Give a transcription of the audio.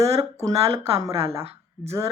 जर कुणाल कामराला जर.